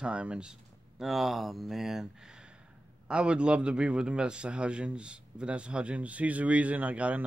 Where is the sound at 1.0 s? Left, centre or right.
Centre.